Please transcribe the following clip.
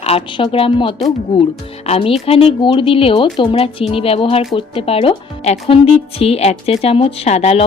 800 গ্রাম মতো গুড়। আমি এখানে গুড় দিলেও তোমরা চিনি ব্যবহার করতে পারো। এখন দিচ্ছি 1 চা চামচ সাদা।